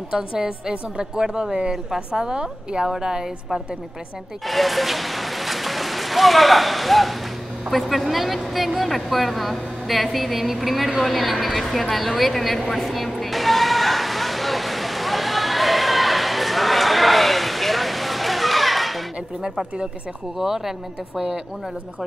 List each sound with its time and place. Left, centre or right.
0.1 s a woman's voice: right
4.5 s speech: centre
12.7 s a sound: centre
20.3 s speech: centre